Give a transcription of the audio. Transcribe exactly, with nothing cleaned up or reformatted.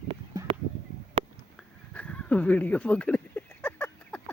Video પકડે.